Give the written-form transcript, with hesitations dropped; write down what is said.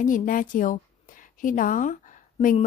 Nhìn đa chiều. Khi đó mình.